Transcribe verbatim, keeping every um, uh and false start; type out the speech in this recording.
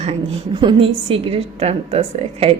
ভাঙি। উনি সিগারেট টানতেছে, খাই।